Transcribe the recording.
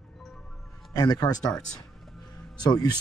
And the car starts. So you